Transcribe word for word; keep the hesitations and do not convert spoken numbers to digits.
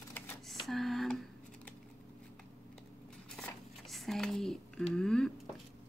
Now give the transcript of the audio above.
三、四、五。